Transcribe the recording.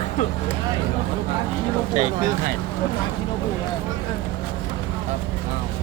ใจคือให้ ครับอ้าว